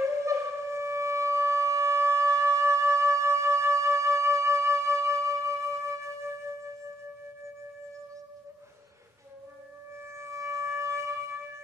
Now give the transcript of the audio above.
(no speech)